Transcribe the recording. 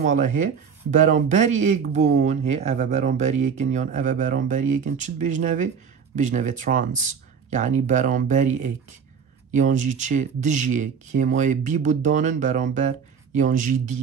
مالا هي برانبری ایک بون، هي اوه برانبری ایکن یان اوه برانبری ایکن، چت بجنوه؟ بجنوه trans، یعنی برانبری ایک یان جی چه دژی ایک. هێمای B بود دانن برانبر یان جی D.